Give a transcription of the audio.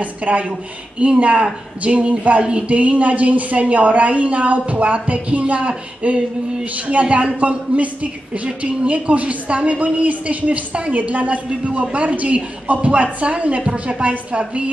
Z kraju i na Dzień Inwalidy, i na Dzień Seniora, i na opłatek, i na śniadanko. My z tych rzeczy nie korzystamy, bo nie jesteśmy w stanie. Dla nas by było bardziej opłacalne, proszę Państwa,